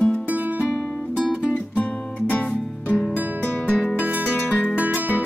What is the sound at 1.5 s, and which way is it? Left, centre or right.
Music, left.